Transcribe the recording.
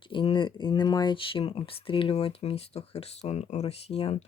І немає чим обстрілювати місто Херсон у росіян.